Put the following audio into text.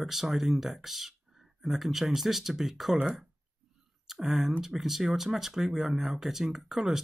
Workside index. And I can change this to be color, and we can see automatically we are now getting colors.